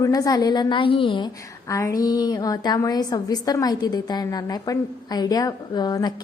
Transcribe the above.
पूर्ण झालेला नाही आहे आणि त्यामुळे सविस्तर माहिती देता येणार नाही, पण आयडिया नक्की.